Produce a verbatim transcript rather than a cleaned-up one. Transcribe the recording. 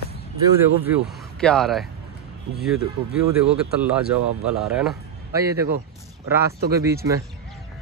View देखो, view क्या आ रहा है, ये देखो व्यू देखो कितना लाजवाब वाला आ रहा है ना भाई। ये देखो रास्तों के बीच में।